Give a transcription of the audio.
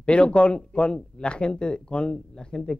Pero con la gente.